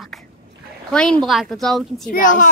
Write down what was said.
Plain black, that's all we can see, guys.